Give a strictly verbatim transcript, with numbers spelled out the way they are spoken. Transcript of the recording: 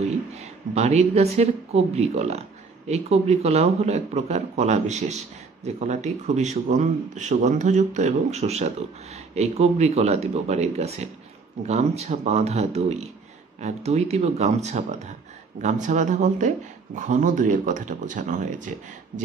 বাড়ির গাছের কবরি কলা। এই কবরি কলাও হলো এক প্রকার কলা বিশেষ, যে কলাটি খুবই সুগন্ধ সুগন্ধযুক্ত এবং সুস্বাদু। এই কবরি কলা দিব বাড়ির গাছের। গামছা বাঁধা দই, আর দই দিব গামছা বাঁধা। গামছা বাঁধা বলতে ঘন দইয়ের কথাটা বোঝানো হয়েছে। যে।